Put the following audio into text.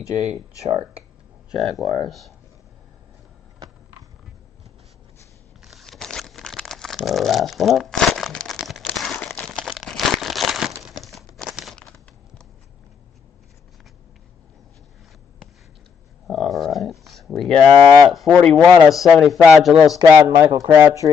DJ Chark, Jaguars. Last one up. All right. We got 41 of 75, Jaleel Scott and Michael Crabtree.